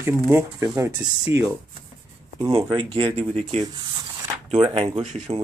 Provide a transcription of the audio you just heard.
که مهر، فکر کنم it's a seal. این مهرهای گردی بوده که دور انگشتشون.